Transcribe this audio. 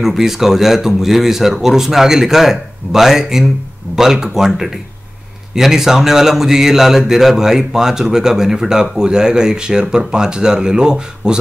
Rupees का हो जाए तो मुझे भी सर, और उसमें आगे लिखा है bye in bulk quantity, यानी सामने वाला मुझे ये लालच दे रहा है भाई 5 रुपए का बेनिफिट आपको हो जाएगा, एक शेयर पर 5,000 ले लो, हो।